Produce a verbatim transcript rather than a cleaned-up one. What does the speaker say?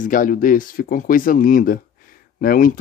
Galho desse, fica uma coisa linda, né? O